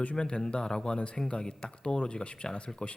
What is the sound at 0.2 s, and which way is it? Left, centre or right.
Speech, left.